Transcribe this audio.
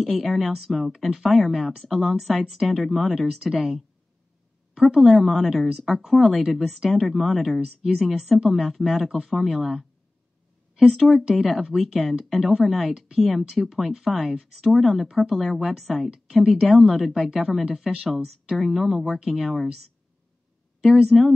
AirNow smoke and fire maps alongside standard monitors today. PurpleAir monitors are correlated with standard monitors using a simple mathematical formula. Historic data of weekend and overnight PM2.5 stored on the PurpleAir website can be downloaded by government officials during normal working hours. There is no